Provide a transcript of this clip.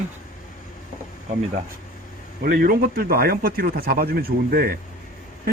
겁니다. 원래 이런 것들도 아이언 퍼티로 다 잡아주면 좋은데.